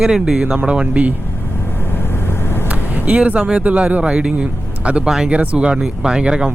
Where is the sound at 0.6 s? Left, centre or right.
Right.